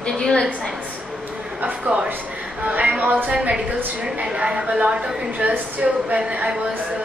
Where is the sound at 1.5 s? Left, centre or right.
Right.